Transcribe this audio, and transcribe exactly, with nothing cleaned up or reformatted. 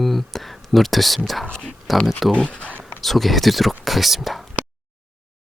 놀이터였습니다. 다음에 또 소개해드리도록 하겠습니다.